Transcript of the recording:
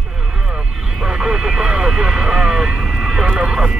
Of course, the